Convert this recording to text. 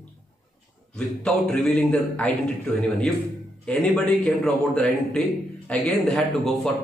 Without revealing their identity to anyone. If anybody came to know about their identity, again they had to go for